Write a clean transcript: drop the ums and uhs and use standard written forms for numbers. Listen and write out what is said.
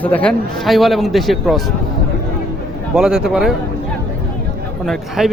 দেখেন শাহিওয়াল এবং দেশির ক্রস বলা যেতে পারে, অনেক হাই।